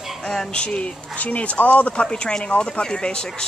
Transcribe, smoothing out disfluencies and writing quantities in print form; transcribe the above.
And she needs all the puppy training, all the puppy basics.